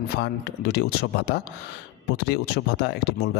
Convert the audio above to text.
Fund, দুটি উৎসব ভাতা। প্রতিটি উৎসব ভাতা একটি মূল।